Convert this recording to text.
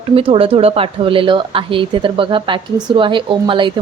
मी थोडं थोडं पाठवलेलं आहे इथे. तर बघा, पॅकिंग सुरू आहे. ओम मला इथे.